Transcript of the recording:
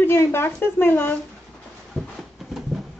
Daring boxes, my love.